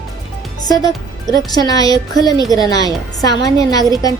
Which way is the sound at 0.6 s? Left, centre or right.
Centre.